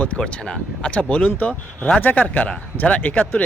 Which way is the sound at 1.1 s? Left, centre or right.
Left.